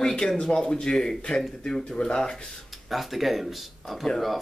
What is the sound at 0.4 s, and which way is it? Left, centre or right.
Speech, centre.